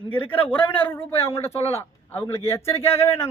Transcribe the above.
இங்கே இருக்கிற உறவினர்களும் போய் அவங்கள்ட்ட சொல்லலாம். அவங்களுக்கு எச்சரிக்கையாகவே நாங்கள்.